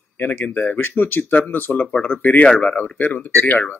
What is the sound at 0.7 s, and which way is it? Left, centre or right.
Speech, left.